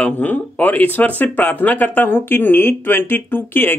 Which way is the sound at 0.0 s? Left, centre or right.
Left.